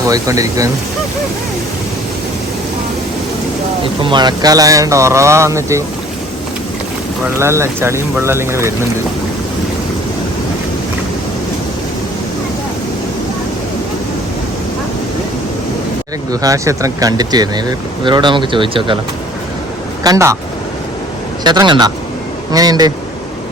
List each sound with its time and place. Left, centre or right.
0.0 s speech: centre
4.0 s speech: centre
7.3 s speech: centre
16.3 s speech: centre
20.1 s speech: centre
21.4 s speech: centre